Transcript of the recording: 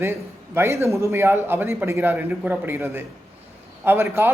வயது முதுமையால் அவதிப்படுகிறார் என்று கூறப்படுகிறது. அவர்.